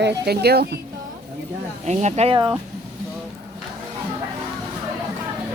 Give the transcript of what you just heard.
Thank you. Ingat tayo.